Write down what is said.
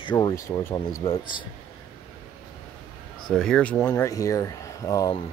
Jewelry stores on these boats. So here's one right here.